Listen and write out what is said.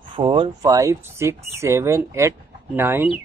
4 5 6 7 8 9।